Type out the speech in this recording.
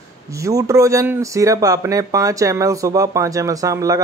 यूट्रोजन syrup आपने 5 ml सुबह, 5 ml शाम लगा।